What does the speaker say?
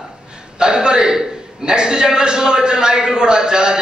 తదుపరి next generation లో వచ్చిన నాయకులు కూడా చాలా.